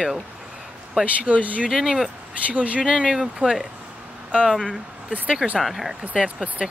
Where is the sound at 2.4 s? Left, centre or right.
Right.